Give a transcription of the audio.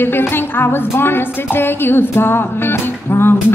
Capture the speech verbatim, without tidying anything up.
If you think I was born yesterday, you've got me wrong.